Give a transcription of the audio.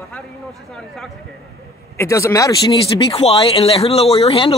How do you know she's not intoxicated? It doesn't matter. She needs to be quiet and let her lawyer handle